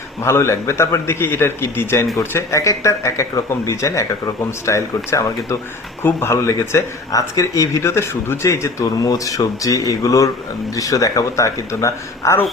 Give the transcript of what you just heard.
ভালোই লাগবে। তারপর দেখি এটার কি ডিজাইন করছে, এক একটার এক এক রকম ডিজাইন, এক এক রকম স্টাইল করছে। আমার কিন্তু খুব ভালো লেগেছে। আজকের এই ভিডিওতে শুধু যে এই যে তরমুজ, সবজি এগুলোর দৃশ্য দেখাবো তা কিন্তু না, আরো।